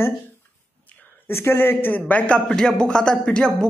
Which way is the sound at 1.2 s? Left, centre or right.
Left.